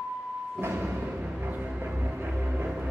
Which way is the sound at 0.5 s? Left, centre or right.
Right.